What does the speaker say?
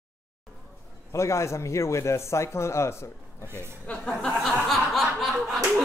Hello guys, I'm here with Cyclone. Sorry. Okay.